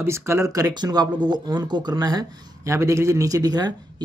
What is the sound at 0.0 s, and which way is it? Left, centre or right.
Speech, right.